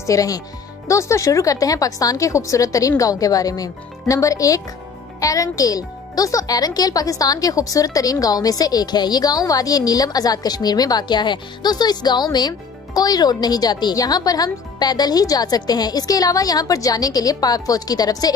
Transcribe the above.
रहें। दोस्तों, शुरू करते हैं पाकिस्तान के खूबसूरत तरीन गांव के बारे में। नंबर 1, एरंकेल। दोस्तों, एरंकेल पाकिस्तान के खूबसूरत तरीन गांव में से एक है। ये गांव वादी नीलम आजाद कश्मीर में वाक़या है। दोस्तों, इस गांव में कोई रोड नहीं जाती, यहाँ पर हम पैदल ही जा सकते हैं। इसके अलावा यहाँ पर जाने के लिए पाक फौज की तरफ से।